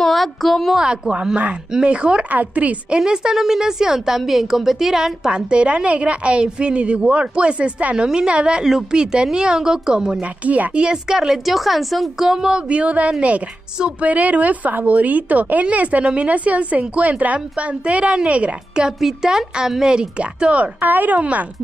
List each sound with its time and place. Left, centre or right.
0.0 s a woman's voice: centre
0.7 s a woman's voice: right
2.3 s a woman's voice: right
3.0 s a woman's voice: centre
3.3 s a woman's voice: centre
5.5 s a woman's voice: right
10.2 s a woman's voice: right
10.7 s a woman's voice: right
11.4 s a woman's voice: centre
12.3 s a woman's voice: centre
12.6 s a woman's voice: right
18.9 s a woman's voice: centre
19.8 s a woman's voice: right
20.8 s speech: right